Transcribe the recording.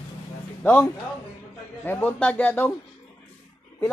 Dong. May buntag ya, dong.